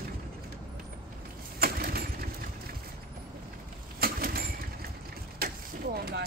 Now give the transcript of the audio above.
Go on,